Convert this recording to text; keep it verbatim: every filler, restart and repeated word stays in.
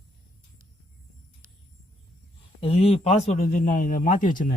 இது பாஸ்வேர்டு வந்து நான் இதை மாற்றி வச்சுருந்தேன்.